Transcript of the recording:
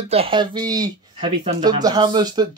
The heavy thunder hammers that